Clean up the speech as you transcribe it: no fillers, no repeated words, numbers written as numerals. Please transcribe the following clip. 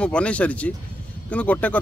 ମୁଁ ବନେଇ ସାରିଛି, କିନ୍ତୁ ଗୋଟେ।